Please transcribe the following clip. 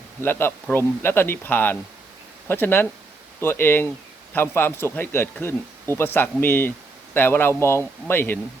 แล้วก็พรหมแล้วก็นิพพาน เพราะฉะนั้นตัวเองทำความสุขให้เกิดขึ้น อุปสรรคมีแต่ว่าเรามองไม่เห็น